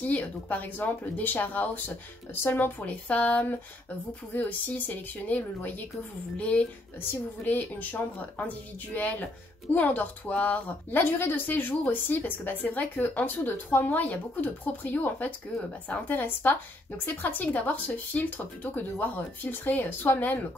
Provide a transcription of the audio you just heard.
Donc par exemple des share house seulement pour les femmes. Vous pouvez aussi sélectionner le loyer que vous voulez, si vous voulez une chambre individuelle ou en dortoir. La durée de séjour aussi, parce que c'est vrai qu'en dessous de 3 mois, il y a beaucoup de proprios en fait que ça intéresse pas. Donc c'est pratique d'avoir ce filtre plutôt que de devoir filtrer soi-même.